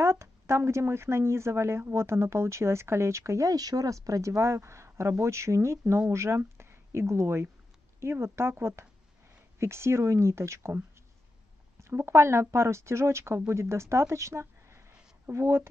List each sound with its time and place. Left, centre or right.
0.0 s speech: right
11.8 s speech: right